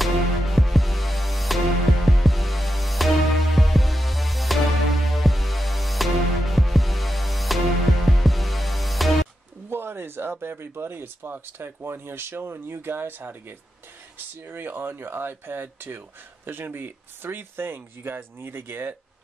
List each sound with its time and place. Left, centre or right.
0.0 s music: centre
9.7 s speech: right